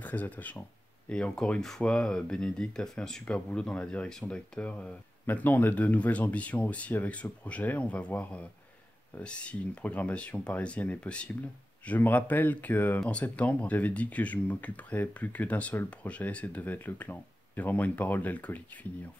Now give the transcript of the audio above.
Très attachant. Et encore une fois, Bénédicte a fait un super boulot dans la direction d'acteurs. Maintenant, on a de nouvelles ambitions aussi avec ce projet. On va voir si une programmation parisienne est possible. Je me rappelle qu'en septembre, j'avais dit que je ne m'occuperais plus que d'un seul projet, ça devait être le clan. J'ai vraiment une parole d'alcoolique finie en fait.